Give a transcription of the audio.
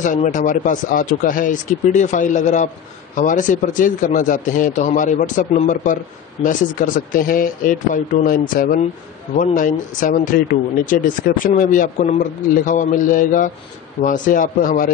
Assignment हमारे पास आ चुका है। इसकी PDF file अगर आप हमारे से परचेज करना चाहते हैं तो हमारे व्हाट्सएप नंबर पर मैसेज कर सकते हैं 8529719732। नीचे डिस्क्रिप्शन में भी आपको नंबर लिखा हुआ मिल जाएगा, वहाँ से आप हमारे।